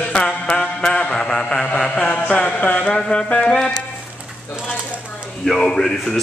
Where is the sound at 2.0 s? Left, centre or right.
Left.